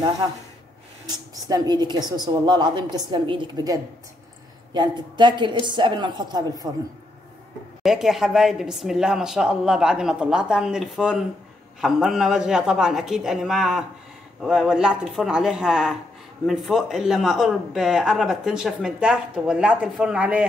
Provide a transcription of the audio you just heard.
لها تسلم إيدك يا سوسو، والله العظيم تسلم إيدك بجد، يعني تتاكل لسه قبل ما نحطها بالفرن. هيك يا حبايبي بسم الله ما شاء الله، بعد ما طلعتها من الفرن حمرنا وجهها. طبعا أكيد أنا ما ولعت الفرن عليها من فوق الا ما قربت تنشف من تحت، وولعت الفرن عليها.